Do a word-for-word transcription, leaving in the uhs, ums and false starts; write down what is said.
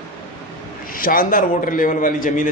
शानदार water level वाली ज़मीन है।